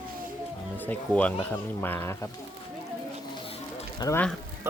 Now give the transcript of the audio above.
ไม่ใช่กวางนะครับ นี่หมาครับ เอามา